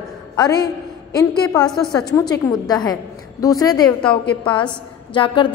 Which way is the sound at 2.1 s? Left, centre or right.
Centre.